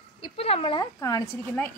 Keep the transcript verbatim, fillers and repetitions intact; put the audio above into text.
ഇപ്പോൾ നമ്മൾ കാണിച്ചിരിക്കുന്ന.